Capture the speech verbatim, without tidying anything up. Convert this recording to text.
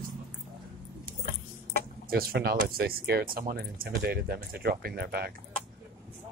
Just for knowledge, they scared someone and intimidated them into dropping their bag.